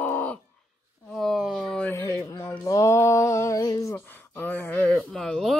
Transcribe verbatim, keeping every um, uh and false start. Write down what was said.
Oh, I hate my life. I hate my life.